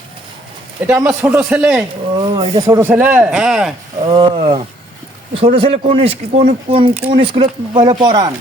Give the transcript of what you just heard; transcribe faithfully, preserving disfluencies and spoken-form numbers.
এটা আমার ছোট ছেলে। ও, এটা ছোট ছেলে? হ্যাঁ। ও, ছোট ছেলে কোন স্কু- কোন কোন কোন স্কুলে পহলে পড়ান?